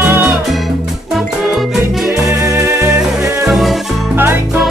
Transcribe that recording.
Como te quiero, ay,